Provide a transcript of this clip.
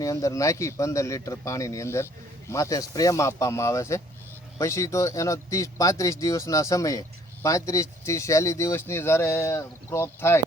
અંદર નાખી 15 લીટર પાણીની અંદર માથે સ્પ્રેમાં આપવામાં આવે છે. પછી તો એનો 30-35 દિવસના સમયે, 35થી 40 દિવસની જ્યારે ક્રોપ થાય.